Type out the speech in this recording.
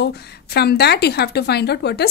From that you have to find out what is